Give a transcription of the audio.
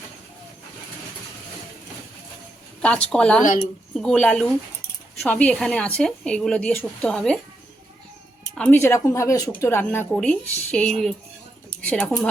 কাঁচকলা, গোল আলু সবই এখানে আছে। এগুলো দিয়ে শুক্তো হবে। আমি যেরকমভাবে শুক্তো রান্না করি সেরকমভাবে।